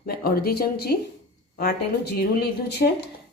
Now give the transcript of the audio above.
મેં અડધી ચમચી વાટેલું જીરું લીધું છે.